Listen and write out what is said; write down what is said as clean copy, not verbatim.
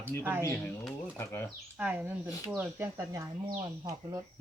นี่ก็มีให้โอ้ยคักเลย อ้ายนั่นเป็นผู้แจ้งตัดหญ้าให้ม่วนหอบไปรถ